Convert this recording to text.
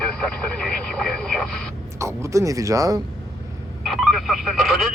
Kurde, nie wiedziałem.